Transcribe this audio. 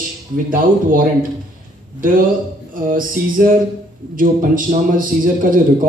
Without warrant the seizure, जो पंचनामा scissor का जो रिकॉर्ड।